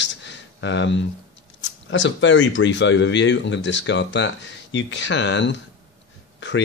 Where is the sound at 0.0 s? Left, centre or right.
Left.